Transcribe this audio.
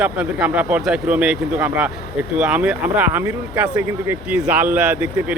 আপনাদেরকে আমরা পর্যায়ক্রমে কিন্তু আমরা একটু আমরা আমিরুল কাছে কিন্তু একটি জাল দেখতে পেরেছি।